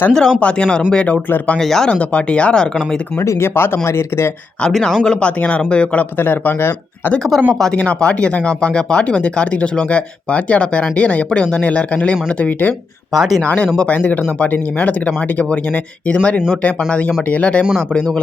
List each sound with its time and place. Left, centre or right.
0.1 s speech: centre
1.5 s speech: centre
1.9 s speech: left
3.2 s speech: left
4.7 s speech: centre
5.0 s speech: left
6.1 s speech: left
7.2 s speech: centre
7.7 s speech: left
13.1 s speech: centre
13.7 s speech: left